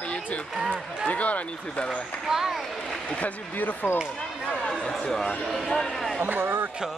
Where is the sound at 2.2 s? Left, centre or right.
Centre.